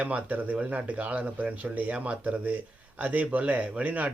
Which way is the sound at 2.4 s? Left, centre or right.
Right.